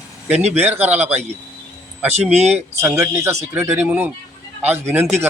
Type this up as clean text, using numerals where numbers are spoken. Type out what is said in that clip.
त्यांनी बेअर करायला पाहिजे, अशी मी संघटनेचा सेक्रेटरी म्हणून आज विनंती.